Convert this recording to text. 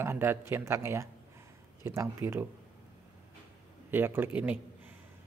Anda centang ya, centang biru. Ya, klik ini.